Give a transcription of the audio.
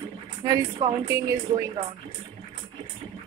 Here is counting is going on.